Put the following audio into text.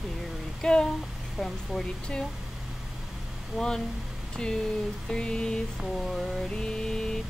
Here we go, from 42. 1, 2, 3, 40.